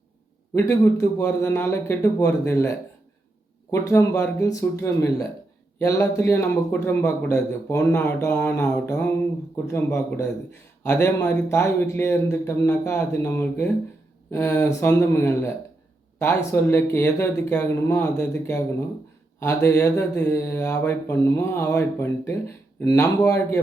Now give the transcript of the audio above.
விட்டு கொடுத்து போகிறதுனால கெட்டு போகிறது இல்லை. குற்றம் பார்க்கில் சுற்றம் இல்லை. எல்லாத்துலேயும் நம்ம குற்றம் பார்க்கக்கூடாது. பொண்ணாகட்டும் ஆணாகட்டும் குற்றம் பார்க்கக்கூடாது. அதே மாதிரி தாய் வீட்டிலேயே இருந்துட்டோம்னாக்கா அது நம்மளுக்கு சொந்தமுங்க இல்லை. தாய் சொல்லுக்கு எது எது கேட்கணுமோ அது அது கேட்கணும். அதை எது எது அவாய்ட் பண்ணணுமோ அவாய்ட் பண்ணிட்டு நம்ம வாழ்க்கையை.